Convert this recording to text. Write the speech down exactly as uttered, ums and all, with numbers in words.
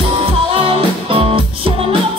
Tell 'em, shoulda.